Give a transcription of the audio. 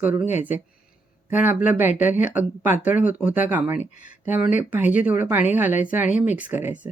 करून घ्यायचं आहे, कारण आपलं बॅटर हे पातळ होता कामा नये. त्यामुळे पाहिजे तेवढं पाणी घालायचं आणि हे मिक्स करायचं.